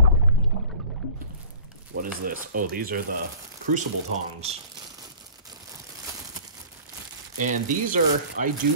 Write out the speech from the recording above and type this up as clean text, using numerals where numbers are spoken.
What is this? Oh, these are the crucible tongs. And these are, I do